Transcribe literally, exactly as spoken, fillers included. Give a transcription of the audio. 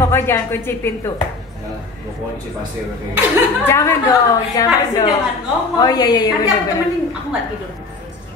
Pokoknya jangan kunci pintu. Ya, gua kunci pasti kayak gitu. Jangan dong, jangan dong. Harusnya jangan ngomong. Oh iya iya iya benar Nanti aku benar. temenin, aku nggak tidur.